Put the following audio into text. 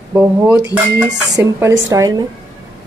बहुत ही simple style में।